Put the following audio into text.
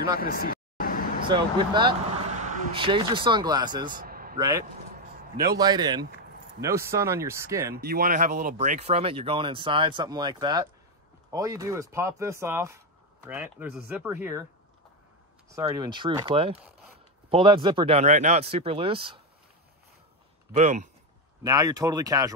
You're not gonna see. So with that, shade your sunglasses, right? No light in, no sun on your skin. You wanna have a little break from it, you're going inside, something like that. All you do is pop this off, right? There's a zipper here. Sorry to intrude, Clay. Pull that zipper down right now, it's super loose. Boom. Now you're totally casual.